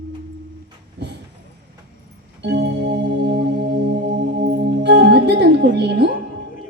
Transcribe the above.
ಮದ್ದು ತಂದು ಕೊಡ್ಲೇನು?